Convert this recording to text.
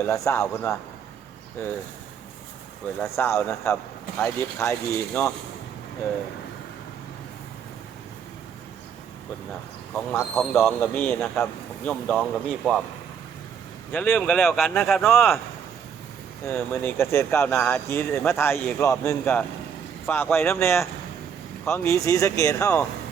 ละ20เพิ่นว่า เออ ถ้วยละ20นะครับขายดิบขายดีเนาะ เออ คนนะของหมักของดองก็มีนะครับย่อมดองก็มีพร้อม อย่าลืมกันแล้วกันนะครับเนาะ เออมื้อนี้เกษตรก้าวหน้าหาจีมาไทยอีกรอบหนึงก็ ฝากไว้น้ำเนี่ย ของดีศรีสะเกษเฮา